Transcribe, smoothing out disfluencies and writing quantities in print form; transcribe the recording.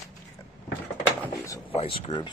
I need some vice grips.